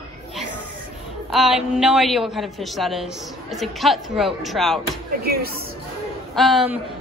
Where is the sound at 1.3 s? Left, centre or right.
Centre.